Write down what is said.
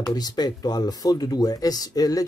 Rispetto al Fold 2 è